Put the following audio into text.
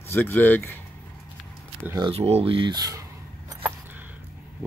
Zigzag. It has all these.